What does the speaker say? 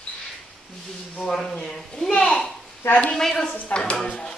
Výborně. Ne. Žádný mejdlo se tam nedal.